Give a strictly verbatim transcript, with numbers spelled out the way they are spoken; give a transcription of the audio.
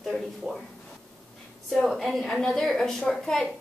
thirty-four. So, and another a shortcut.